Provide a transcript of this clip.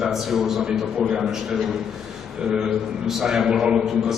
Amit a polgármester úr szájából hallottunk az.